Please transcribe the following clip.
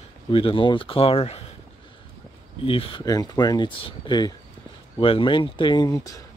With an old car, if and when it's a well maintained.